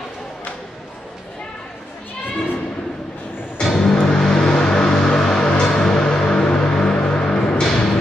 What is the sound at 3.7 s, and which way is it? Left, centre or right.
Music, centre.